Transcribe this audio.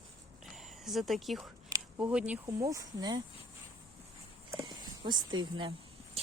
За таких погодних умов не постигне.